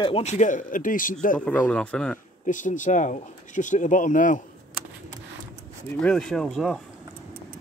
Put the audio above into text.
Once you get a decent proper rolling off, isn't it? Distance out, it's just at the bottom now. It really shelves off.